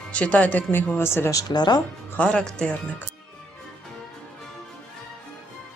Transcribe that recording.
Читайте книгу Василя Шкляра «Характерник».